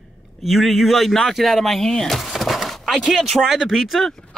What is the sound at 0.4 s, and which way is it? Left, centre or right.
Speech, centre.